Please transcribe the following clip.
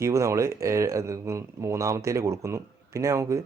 നമ്മൾ മൂന്നാമത്തേൽ കൊടുക്കുന്നു. പിന്നെ നമുക്ക്.